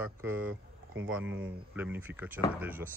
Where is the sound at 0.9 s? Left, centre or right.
Right.